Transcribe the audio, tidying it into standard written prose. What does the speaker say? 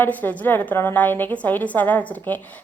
ஸ்டேஜில் எடுத்துடணும். நான் இன்றைக்கி சைடிஷாக தான் வச்சுருக்கேன்.